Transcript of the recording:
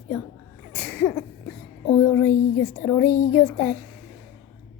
Ya. Orayı iyi göster, orayı iyi göster.